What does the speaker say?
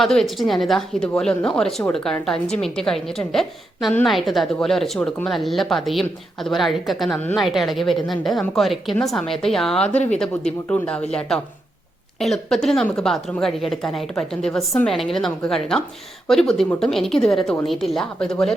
അത് വെച്ചിട്ട് ഞാനിതാ ഇതുപോലെ ഒന്ന് ഉരച്ച് കൊടുക്കുകയാണ് കേട്ടോ. 5 മിനിറ്റ് കഴിഞ്ഞിട്ടുണ്ട്. നന്നായിട്ട് ഇത് അതുപോലെ ഉരച്ച് കൊടുക്കുമ്പോൾ നല്ല പതയും അതുപോലെ അഴുക്കൊക്കെ നന്നായിട്ട് ഇളകി വരുന്നുണ്ട്. നമുക്ക് ഉരയ്ക്കുന്ന സമയത്ത് യാതൊരുവിധ ബുദ്ധിമുട്ടും ഉണ്ടാവില്ല കേട്ടോ. എളുപ്പത്തിൽ നമുക്ക് ബാത്റൂം കഴുകിയെടുക്കാനായിട്ട് പറ്റും. ദിവസം വേണമെങ്കിലും നമുക്ക് കഴുകാം. ഒരു ബുദ്ധിമുട്ടും എനിക്കിതുവരെ തോന്നിയിട്ടില്ല. അപ്പോൾ ഇതുപോലെ.